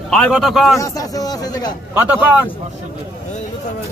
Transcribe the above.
হয় কতক্ষণ? কতক্ষণ?